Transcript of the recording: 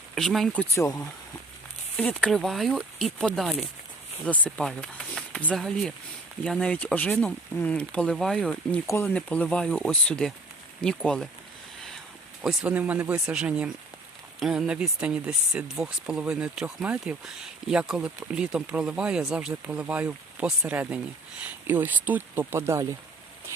Жменьку цього відкриваю і подалі засипаю. Взагалі, я навіть ожину поливаю, ніколи не поливаю ось сюди. Ніколи. Ось вони в мене висаджені на відстані десь 2,5-3 метрів. Я коли літом проливаю, я завжди проливаю посередині. І ось тут то подалі.